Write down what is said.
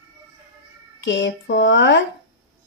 K for.